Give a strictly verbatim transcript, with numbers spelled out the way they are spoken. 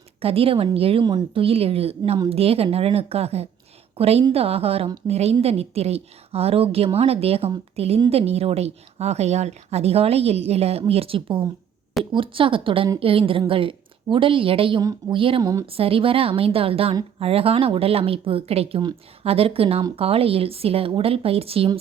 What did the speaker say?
கதிரவன் எழுமுன் துயிலெழு நம் தேக நலனுக்காக. குறைந்த ஆகாரம், நிறைந்த நித்திரை, ஆரோக்கியமான தேகம், தெளிந்த நீரோடை. ஆகையால் அதிகாலையில் எழ முயற்சிப்போம். உற்சாகத்துடன் எழுந்திருங்கள். உடல் எடையும் உயரமும் சரிவர அமைந்தால்தான் அழகான உடல் அமைப்பு கிடைக்கும். அதற்கு நாம் காலையில் சில உடல் பயிற்சியும்.